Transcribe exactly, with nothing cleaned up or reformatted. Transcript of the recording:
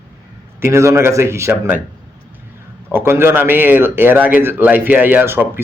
তিনজনের কাছে হিসাব নাই। অকনজন আমি এর আগে লাইফে আইয়া সব।